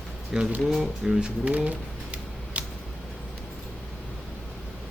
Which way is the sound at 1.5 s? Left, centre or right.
Right.